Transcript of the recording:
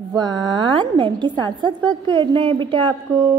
1। Ma'am के साथ साथ वर्क करना है बेटा आपको।